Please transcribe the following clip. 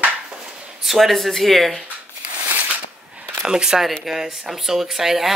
Sweaters is here. I'm excited, guys. I'm so excited. I